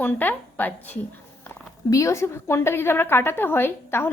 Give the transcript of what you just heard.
কোণটা পাচ্ছি। বিওসি কোণটাকে যদি আমরা কাটাতে হয় তাহলে।